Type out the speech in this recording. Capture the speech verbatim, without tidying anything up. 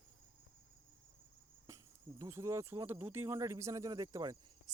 দু শুধু শুধুমাত্র দু তিন ঘন্টা রিভিশনের জন্য দেখতে পারেন।